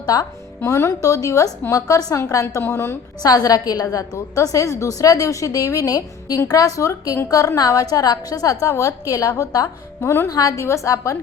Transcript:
म्हणून तो दिवस मकर संक्रांत म्हणून साजरा केला जातो. तसेच दुसऱ्या दिवशी देवीने किंकरासूर किंकर नावाच्या राक्षसाचा वध केला होता, म्हणून हा दिवस आपण.